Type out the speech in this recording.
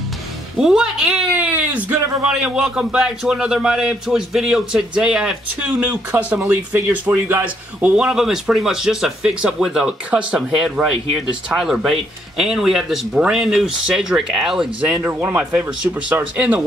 What is good, everybody, and welcome back to another My Damn Toys video. Today I have two new custom Elite figures for you guys. Well, one of them is pretty much just a fix-up with a custom head right here, this Tyler Bate, and we have this brand new Cedric Alexander, one of my favorite superstars in the